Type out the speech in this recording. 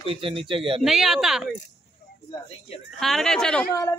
पीछे नीचे गया। नहीं आता, हार गए। चलो।